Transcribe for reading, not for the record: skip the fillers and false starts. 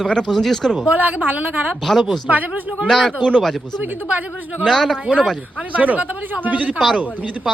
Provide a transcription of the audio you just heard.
তোমাকে একটা প্রশ্ন জিজ্ঞেস করবো? বলো আগে, ভালো না খারাপ? ভালো প্রশ্ন। বাজে প্রশ্ন করবে না? কোনো বাজে প্রশ্ন তুমি কিন্তু বাজে প্রশ্ন করো। না না, কোনো বাজে। আমি বাজে কথা বলি, সবাই তুমি যদি পারো।